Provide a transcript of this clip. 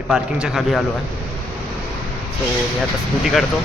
पार्किंगच्या खाली आलो आहे. सो मी आता स्कूटी काढतो.